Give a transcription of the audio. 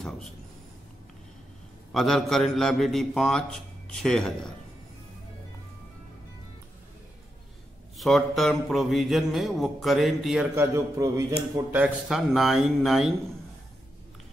Thousand. Other current liability 5, 6,000। Short term provision में वो current year का जो provision for tax था 99।